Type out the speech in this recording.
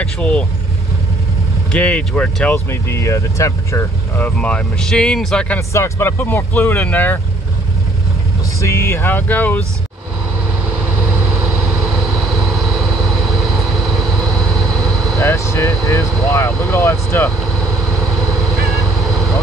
Actual gauge where it tells me the temperature of my machine, so that kind of sucks, but I put more fluid in there. We'll see how it goes. That shit is wild. Look at all that stuff.